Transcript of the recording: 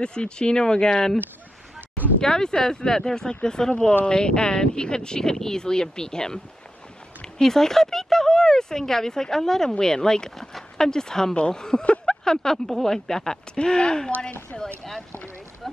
To see Chino again. Gabby says that there's like this little boy and she could easily have beat him. He's like, I beat the horse. And Gabby's like, I let him win. Like, I'm just humble. I'm humble like that. I wanted to like actually race them.